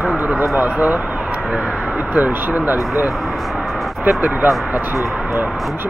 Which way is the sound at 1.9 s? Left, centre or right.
Right.